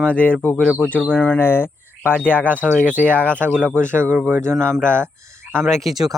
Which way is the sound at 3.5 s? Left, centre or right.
Centre.